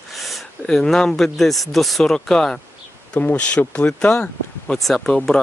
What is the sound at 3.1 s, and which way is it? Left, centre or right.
Speech, left.